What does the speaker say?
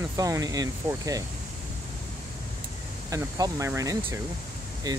The phone in 4K. And the problem I ran into is